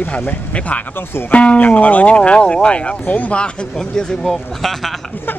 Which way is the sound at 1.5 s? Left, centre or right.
Left.